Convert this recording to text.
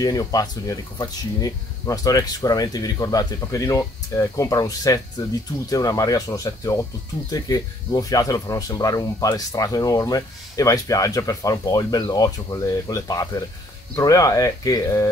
Genio pazzo di Enrico Faccini, una storia che sicuramente vi ricordate. Paperino compra un set di tute, una marea, sono 7-8 tute che gonfiate lo fanno sembrare un palestrato enorme, e va in spiaggia per fare un po' il belloccio con le papere. Il problema è che